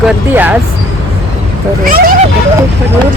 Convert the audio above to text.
गर्दी आज तर.